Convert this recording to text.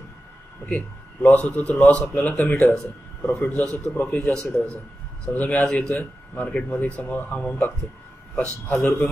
Okay, loss होतो तर loss आपल्याला कमी ठेवायचा आहे, प्रॉफिट जो असतो तो प्रॉफिट जास्त ठेवायचा आहे. समजा मी आज येतोय मार्केटमध्ये, एक समजा अमाऊंट टाकतोय 5,000 रुपये.